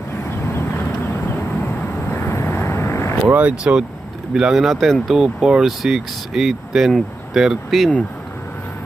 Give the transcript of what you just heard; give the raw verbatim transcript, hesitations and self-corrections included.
Alright, so bilangin natin two, four, six, eight, ten, thirteen.